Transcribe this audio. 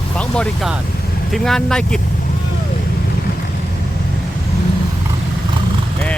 ฝังบริการ ทีมงานนายกิจ